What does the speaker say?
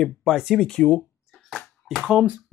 By Cibeque. It comes